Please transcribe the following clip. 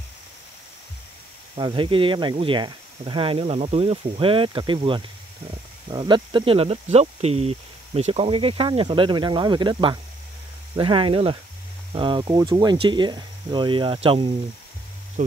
Và thấy cái GF này cũng rẻ. Và thứ hai nữa là nó tưới nó phủ hết cả cái vườn. Đất tất nhiên là đất dốc thì mình sẽ có một cái cách khác nha. Còn đây là mình đang nói về cái đất bằng. Thứ hai nữa là cô chú anh chị ấy, rồi trồng sầu.